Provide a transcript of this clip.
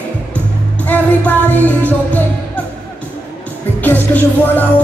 Everybody is okay. Mais qu'est-ce que je vois là-haut?